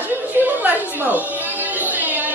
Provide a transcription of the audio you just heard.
She look like she smoked.